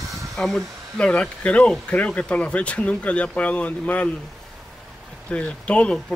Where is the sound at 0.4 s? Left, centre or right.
Centre.